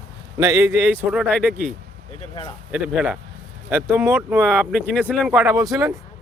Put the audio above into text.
না, এই যে এই ছোটোটা, এটা কি? এটা ভেড়া। এটা ভেড়া। তো মোট আপনি কিনেছিলেন কয়টা বলছিলেন?